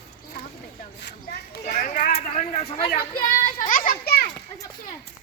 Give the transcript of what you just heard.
দাঁড়াঙ্গা দাঁড়াঙ্গা সবাই।